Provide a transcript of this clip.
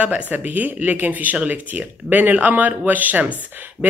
بأس به، لكن في شغل كتير بين القمر والشمس.